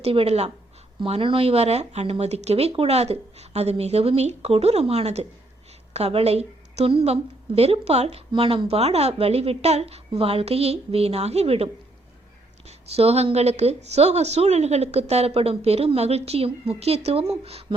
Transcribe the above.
விடலாம். மனநோய் வர அனுமதிக்கவே கூடாது. அது மிகவுமே கொடூரமானது. கவலை, துன்பம், வெறுப்பால் மனம் வாடா வழிவிட்டால் வாழ்க்கையே வீணாகிவிடும். சோகங்களுக்கு, சோக சூழல்களுக்கு தரப்படும் பெரும் மகிழ்ச்சியும் முக்கியத்துவமும்.